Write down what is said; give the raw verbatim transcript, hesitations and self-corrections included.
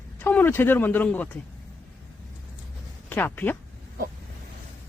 처음으로 제대로 만들은 것 같아. 걔 앞이야? 어.